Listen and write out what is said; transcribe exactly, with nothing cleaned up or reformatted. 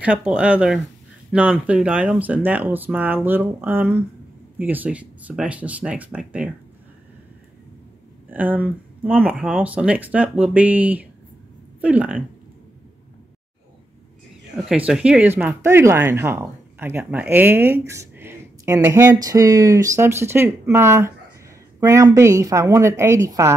Couple other non-food items, and that was my little, um, you can see Sebastian Snacks back there. Um, Walmart haul. So next up will be Food Lion. Okay, so here is my Food Lion haul. I got my eggs, and they had to substitute my ground beef. I wanted eighty-five.